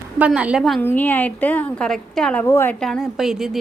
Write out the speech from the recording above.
അപ്പം നല്ല ഭംഗിയായിട്ട് കറക്റ്റ് അളവുമായിട്ടാണ് ഇപ്പോൾ ഇത്.